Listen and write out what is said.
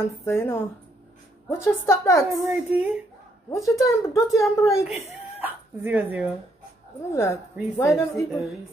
So, you know. What's your stop that? Righty. What's your time? Dirty and bright. 0 0. What is that? Reset. Why don't even?